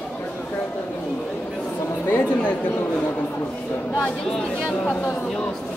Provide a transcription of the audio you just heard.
Какая-то, ну, самостоятельно изготовленная конструкция? Да, один студент готовил.